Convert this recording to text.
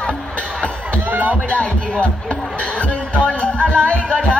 กูร้องไม่ได้จริงว่ะ ขึ้นต้นอะไรก็ได้